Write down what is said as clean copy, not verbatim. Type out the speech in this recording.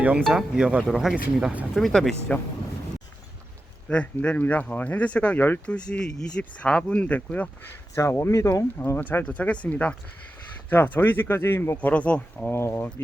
영상 이어가도록 하겠습니다. 자, 좀 이따 뵈시죠. 네, 임대리입니다. 현재 시각 12시 24분 됐고요. 자, 원미동 잘 도착했습니다. 자, 저희 집까지 뭐 걸어서